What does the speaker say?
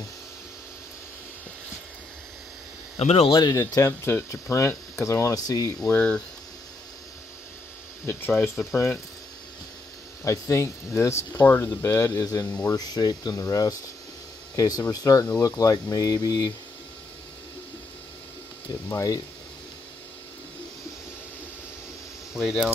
I'm going to let it attempt to print because I want to see where it tries to print. I think this part of the bed is in worse shape than the rest. Okay, so we're starting to look like maybe it might lay down.